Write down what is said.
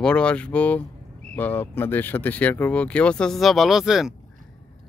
আবারও আসবো বা আপনাদের সাথে শেয়ার করব। কি অবস্থা চাচা, ভালো আছেন?